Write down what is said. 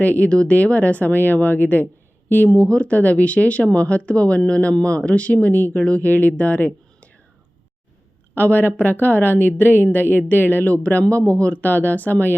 ಇದು ದೇವರ ಸಮಯವಾಗಿದೆ. ಈ ಮುಹೂರ್ತದ ವಿಶೇಷ ಮಹತ್ವವನ್ನು ನಮ್ಮ ಋಷಿಮುನಿಗಳು ಹೇಳಿದ್ದಾರೆ. ಅವರ ಪ್ರಕಾರ ನಿದ್ರೆಯಿಂದ ಎದ್ದೇಳಲು ಬ್ರಹ್ಮ ಮುಹೂರ್ತದ ಸಮಯ.